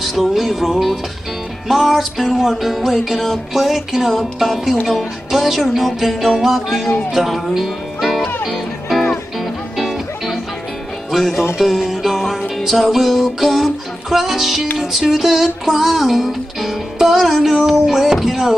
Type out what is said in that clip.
Lonely road. My heart's been wondering, waking up, waking up. I feel no pleasure, no pain, no, I feel down. With open arms I will come crashing to the ground. But I know waking up.